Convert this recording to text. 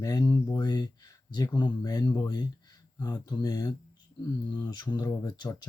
Main বই, যে কোনো মেন বই তুমি সুন্দরভাবে চর্চা।